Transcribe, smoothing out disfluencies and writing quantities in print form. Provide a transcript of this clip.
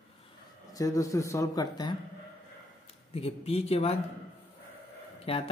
चलिए दोस्तों सॉल्व करते हैं। देखिए P के बाद क्या आता